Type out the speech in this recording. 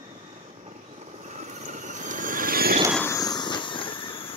(no speech)